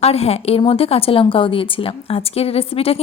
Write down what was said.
আর হ্যাঁ, এর মধ্যে কাঁচা লঙ্কাও দিয়েছিলাম। আজকের রেসিপিটা।